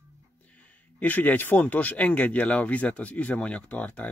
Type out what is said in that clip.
És ugye egy fontos, engedje le a vizet az üzemanyag tartályba.